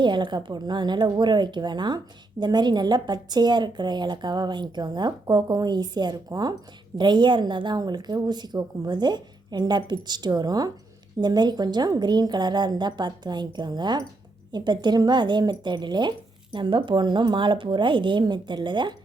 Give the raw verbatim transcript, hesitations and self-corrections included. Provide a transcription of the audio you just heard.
ஏலக்காய் போடணும். அதனால் ஊற வைக்க வேணாம். இந்த மாதிரி நல்லா பச்சையாக இருக்கிற ஏலக்காவாக வாங்கிக்கோங்க. கோக்கவும் ஈஸியாக இருக்கும். ட்ரையாக இருந்தால் தான் உங்களுக்கு ஊசி கோக்கும்போது ரெண்டாக பிச்சுட்டு வரும். இந்த மாதிரி கொஞ்சம் க்ரீன் கலராக இருந்தால் பார்த்து வாங்கிக்கோங்க. இப்போ திரும்ப அதே மெத்தடில் நம்ம போடணும். மாலை பூரா இதே மெத்தடில் தான்.